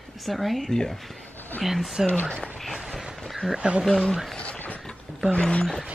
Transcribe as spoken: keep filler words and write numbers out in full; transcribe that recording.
Is that right? Yeah. And so her elbow bone.